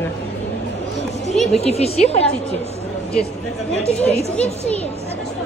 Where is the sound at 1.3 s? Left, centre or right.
Centre.